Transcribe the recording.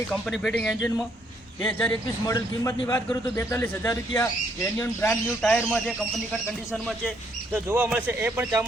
Company fitting એન્જિનમાં, 2021 model. કિંમતની વાત કરું તો 42,000 રૂપિયા. Genuine brand new ટાયરમાં છે, કંપની કટ કન્ડિશનમાં છે, તો જોવા મળશે એ પણ.